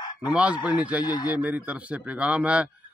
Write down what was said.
नमाज़ पढ़नी चाहिए। ये मेरी तरफ से पैगाम है।